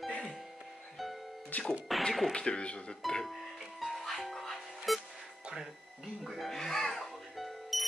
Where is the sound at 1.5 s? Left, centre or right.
Left.